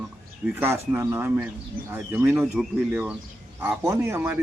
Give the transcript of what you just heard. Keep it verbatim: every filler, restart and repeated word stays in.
વિકાસના નામે આ જમીનો ઝૂંટવી લેવાનું. આપો નહીં અમારી.